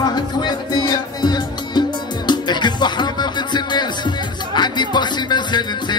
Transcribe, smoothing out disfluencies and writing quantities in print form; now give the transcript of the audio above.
الكذبة حرام بنت الناس، عندي passé مازال انت.